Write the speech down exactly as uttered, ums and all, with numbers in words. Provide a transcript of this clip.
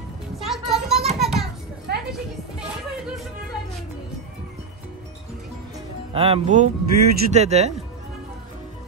Sen tombalak adamsın. Ben de çekilsin. Ben böyle dur, çok güzel görünüyor. Ha, bu büyücü dede.